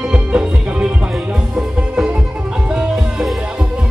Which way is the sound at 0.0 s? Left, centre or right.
Centre.